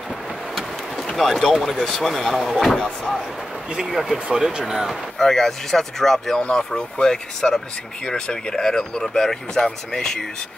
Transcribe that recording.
No, I don't want to go swimming. I don't want to walk outside. You think you got good footage or no? All right, guys, I just have to drop Dylan off real quick, set up his computer so he could edit a little better. He was having some issues.